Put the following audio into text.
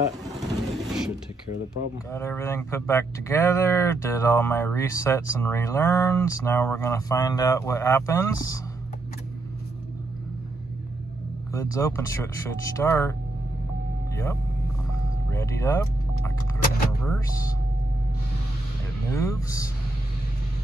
Should take care of the problem. Got everything put back together, did all my resets and relearns. Now we're gonna find out what happens. Hood's open, should start. Yep. Readied up. I can put it in reverse. It moves.